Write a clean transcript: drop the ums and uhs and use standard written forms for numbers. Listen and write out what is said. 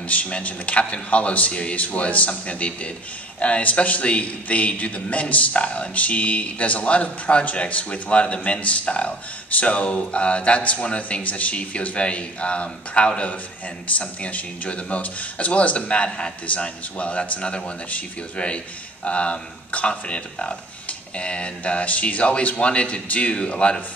She mentioned the Captain Hollow series was something that they did. Especially they do the men's style, and she does a lot of projects with a lot of the men's style. So that's one of the things that she feels very proud of and something that she enjoyed the most, as well as the Mad Hat design as well. That's another one that she feels very confident about. And she's always wanted to do a lot of